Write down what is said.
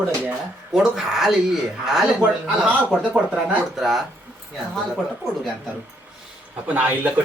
ಕೊಡೋಕೆ ಹಾಲು ಇಲ್ಲಿ ಹಾಲು. ಅಲ್ಲ, ಹಾಲು ಕೊಡ್ತೆ ಕೊಡ್ತಾರ? ಕೊಡ್ತಾರ. ಹಾಲು ಕೊಟ್ಟ ಕೊಡುರಿ ಅಂತಾರು. ಅಪ್ಪ, ನಾ ಇಲ್ಲ.